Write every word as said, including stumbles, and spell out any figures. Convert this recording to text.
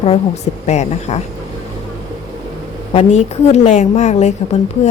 ร้อยหกสิบแปด นะคะ วันนี้คลื่นแรงมากเลยค่ะเพื่อนๆ